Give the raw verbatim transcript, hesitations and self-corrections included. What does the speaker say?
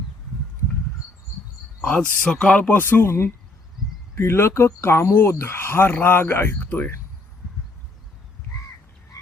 आज सकाळपासून तिलक कामोद हा राग ऐकतोय.